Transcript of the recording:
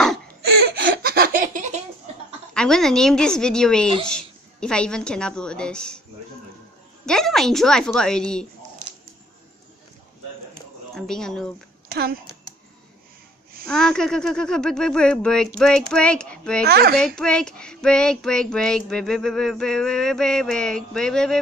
I'm gonna name this video Rage, if I even can upload this. Did I do my intro? I forgot already. I'm being a noob. Come. Ah, break, break, break, break, break, break, break, break, break, break, break, break, break, break, break, break, break, break, break, break, break, break, break, break.